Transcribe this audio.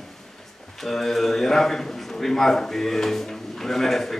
Eram primar pe vremea respectivă.